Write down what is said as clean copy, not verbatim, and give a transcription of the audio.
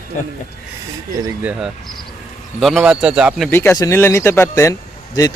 এদিক দিয়ে। হ্যাঁ, ধন্যবাদ চাচা। আপনি বিকাশে নিলে নিতে পারতেন, যেহেতু।